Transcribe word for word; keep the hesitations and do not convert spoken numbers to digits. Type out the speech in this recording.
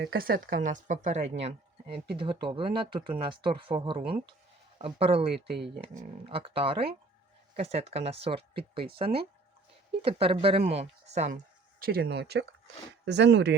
Касетка у нас попередньо підготовлена. Тут у нас торфогрунт, пролитий актарою. Касетка у нас сорт підписаний. І тепер беремо сам череночок, занурюємо.